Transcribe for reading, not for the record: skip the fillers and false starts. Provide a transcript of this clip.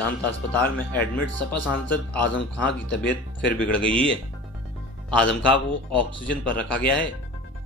मेदांता अस्पताल में एडमिट सपा सांसद आजम खां की तबीयत फिर बिगड़ गई है। आजम खां को ऑक्सीजन पर रखा गया है।